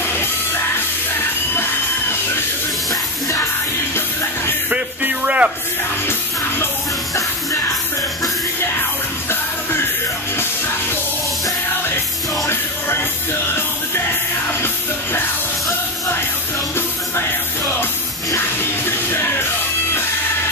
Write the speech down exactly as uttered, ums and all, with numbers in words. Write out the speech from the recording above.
fifty reps.